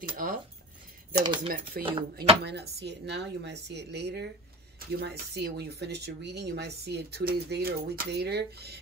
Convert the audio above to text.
Up that was meant for you, and you might not see it now. You might see it later. You might see it when you finish the reading. You might see it 2 days later, a week later.